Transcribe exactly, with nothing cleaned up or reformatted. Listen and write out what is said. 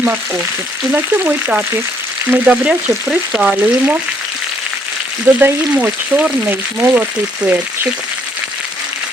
Морковки. І на цьому етапі ми добряче присалюємо, додаємо чорний молотий перчик.